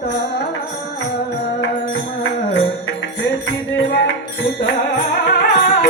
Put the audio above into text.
हेची देवा.